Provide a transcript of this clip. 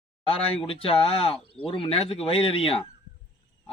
சாராயம் குடிச்சா ஒரு மணி நேரத்துக்கு வயிறு எரியும்.